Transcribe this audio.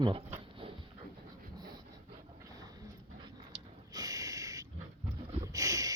Mar.